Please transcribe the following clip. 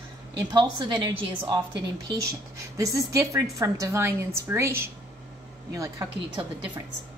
Impulsive energy is often impatient. This is different from divine inspiration. You're like, how can you tell the difference?